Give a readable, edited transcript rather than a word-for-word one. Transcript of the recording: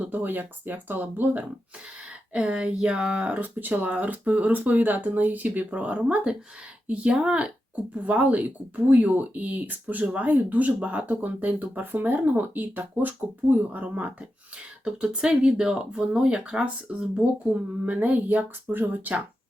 До того, як я стала блогером, я розпочала розповідати на YouTube про аромати. Я купувала і купую, і споживаю дуже багато контенту парфумерного і також купую аромати. Тобто це відео, воно якраз з боку мене як споживача.